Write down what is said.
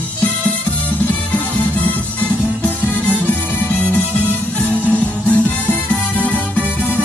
(no speech)